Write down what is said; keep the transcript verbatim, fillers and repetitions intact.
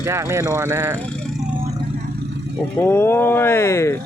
ยากแน่นอนนะฮะ โอ้โหย